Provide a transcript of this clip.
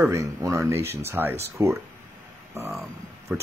Serving on our nation's highest court for